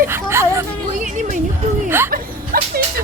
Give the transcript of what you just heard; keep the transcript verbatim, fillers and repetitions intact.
Kau ingat ni main YouTube ni.